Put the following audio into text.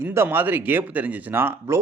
இந்த மாதிரி கேப் தெரிஞ்சிச்சுன்னா.